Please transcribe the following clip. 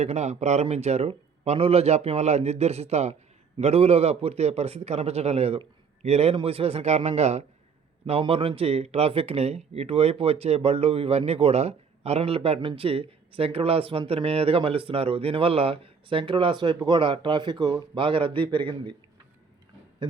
ప్రారంభించారు. పనుల్లో జాప్యం వల్ల నిర్దేశిత గడువులోగా పూర్తయ్యే పరిస్థితి కనిపించడం లేదు. ఈ లైన్ మూసివేసిన కారణంగా నవంబర్ నుంచి ట్రాఫిక్ని ఇటువైపు వచ్చే బళ్ళు ఇవన్నీ కూడా అరండల్పేట నుంచి శంకరవిలాస్ వంతెన మీదుగా మళ్ళిస్తున్నారు. దీనివల్ల శంకరవిలాస్ వైపు కూడా ట్రాఫిక్ బాగా రద్దీ పెరిగింది.